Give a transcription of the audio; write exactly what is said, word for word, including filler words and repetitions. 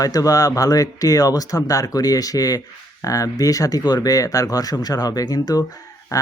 হয়তোবা ভালো একটি অবস্থান দাঁড় করিয়ে সে বিয়ে শাদী করবে, তার ঘর সংসার হবে, কিন্তু।